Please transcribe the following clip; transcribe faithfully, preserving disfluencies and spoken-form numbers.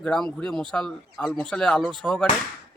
গ্রাম ঘুরে মশাল আল মশালের আলোর সহকারে।